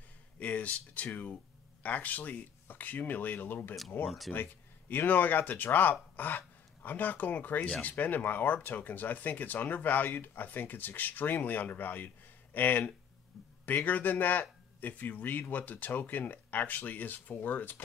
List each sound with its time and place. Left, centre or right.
0.4 s speech: left